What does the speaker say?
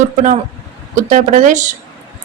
తూర్పున ఉత్తరప్రదేశ్.